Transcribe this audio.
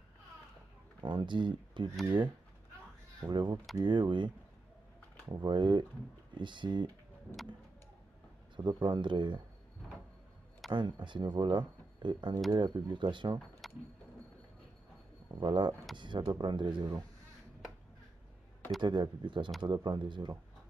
On dit publier. Voulez-vous publier? Oui. Vous voyez ici, ça doit prendre 1 à ce niveau-là et annuler la publication. Voilà, ici ça doit prendre 0. État de la publication, ça doit prendre 0.